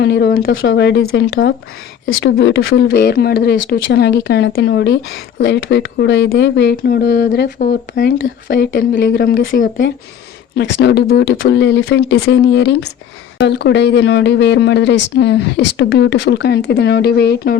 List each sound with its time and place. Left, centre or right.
0.0 s speech: left